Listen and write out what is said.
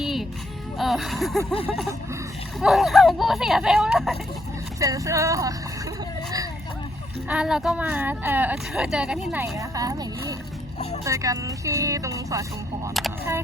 เออ มึงเอากูเสีย self เลย เซ็นเซอร์ค่ะ อ่ะเราก็มาเจอกันที่ไหนนะคะเหมยลี่ เจอกันที่ตรงสวนชุมพรค่ะ ใช่.